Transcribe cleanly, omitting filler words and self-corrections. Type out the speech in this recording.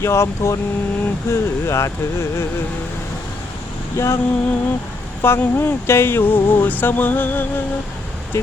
ยอมทนเพื่อเธอ ยังฝังใจอยู่เสมอ